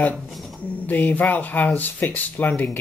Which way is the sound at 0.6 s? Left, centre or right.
Left.